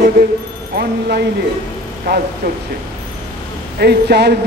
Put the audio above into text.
আমাদের অনলাইনে কাজ চলছে। এই 4।